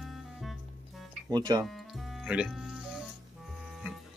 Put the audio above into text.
もーちゃん、おいで。うん。